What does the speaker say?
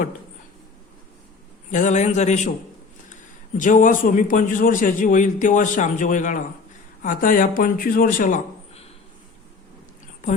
या झाला यांचा रेशो. जेव्हा सोमी 25 वर्षाची होईल तेव्हा श्यामचे वय काढा. आता या 25 वर्षाला.